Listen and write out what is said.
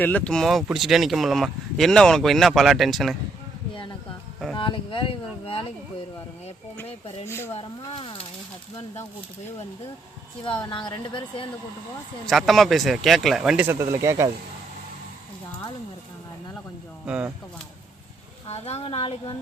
இல்லை, சும்மா பிடிச்சிட்டே நிற்க முடியலம்மா. என்ன உனக்கு என்ன பலா டென்ஷனு? எனக்கா? நாளைக்கு வேற இவர் வேலைக்கு போயிடுவாருங்க. எப்போவுமே இப்போ 2 வாரமாக என் ஹஸ்பண்ட் தான் கூப்பிட்டு போய் வந்து சிவாவை நாங்கள் 2 பேரும் சேர்ந்து கூப்பிட்டு போவோம், சேர்ந்து. சத்தமாக பேசு, கேட்கல. வண்டி சத்தத்தில் கேட்காது. கொஞ்சம் ஆளுங்க இருக்காங்க, அதனால கொஞ்சம் வெக்கமாக இருக்கும். அதாங்க நாளைக்கு வந்து.